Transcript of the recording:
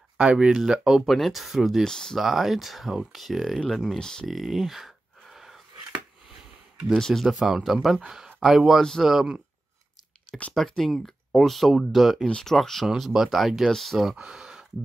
I will open it through this side. Okay, let me see. This is the fountain pen. I was expecting also the instructions, but I guess